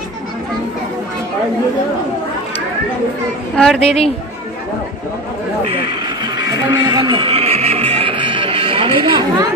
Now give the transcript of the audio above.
और दीदी।